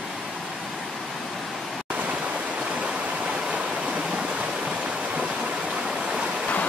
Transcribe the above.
(no speech)